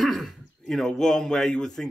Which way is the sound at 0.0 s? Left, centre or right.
Centre.